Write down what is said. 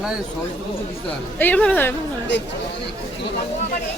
এইভাবে ধরো, এভাবে ধরো।